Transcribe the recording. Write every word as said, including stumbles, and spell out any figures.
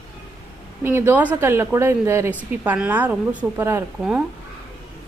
நீங்கள் தோசைக்கல்லில் கூட இந்த ரெசிபி பண்ணலாம், ரொம்ப சூப்பராக இருக்கும்.